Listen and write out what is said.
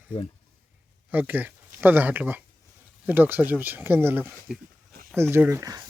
ఇదిగోండి. ఓకే, పద అట్లా బా. ఇటు ఒకసారి చూపించు, కింద లేపు. ఇది చూడండి.